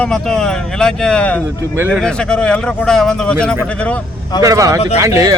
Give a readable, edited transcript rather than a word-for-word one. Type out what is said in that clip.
ಮತ್ತು ಇಲಾಖೆ ನಿರ್ದೇಶಕರು ಎಲ್ಲರೂ ಕೂಡ ಒಂದು ವಚನ ಕೊಟ್ಟಿದ್ದರು. ಆ ವಚನ.